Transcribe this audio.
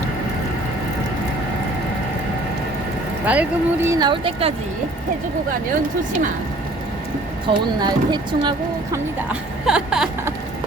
맑은 물이 나올 때까지 해주고 가면 좋지만 더운 날 대충 하고 갑니다.